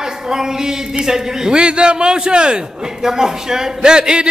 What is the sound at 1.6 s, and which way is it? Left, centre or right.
A man's voice, right.